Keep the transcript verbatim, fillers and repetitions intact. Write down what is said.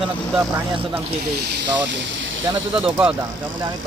सुद्धा प्राणी असतात आमच्या इथे गावातले, त्यांना सुद्धा धोका होता. त्यामुळे आम्ही.